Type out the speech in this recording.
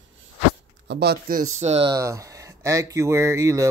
I bought this AccuAir E-Level.